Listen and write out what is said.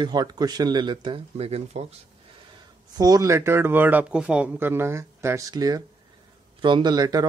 Hot question ले लेते हैं, Megan Fox. 4 lettered word आपको फॉर्म करना है, that's clear. From the letter.